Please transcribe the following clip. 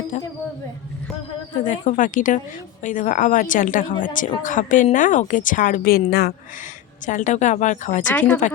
তো দেখো পাখিটা ওই দেখো আবার চালটা খাওয়াচ্ছে, ও খাবে না, ওকে ছাড়বে না, চালটা ওকে আবার খাওয়াচ্ছে, কিন্তু।